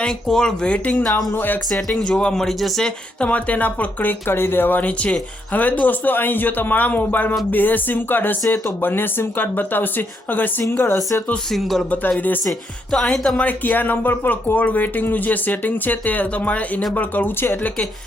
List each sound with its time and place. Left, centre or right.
0.0 s speech: centre
1.3 s speech: left
1.7 s speech: centre
2.8 s speech: centre
4.3 s speech: left
4.8 s speech: left
10.8 s speech: left
11.5 s speech: centre
13.4 s speech: left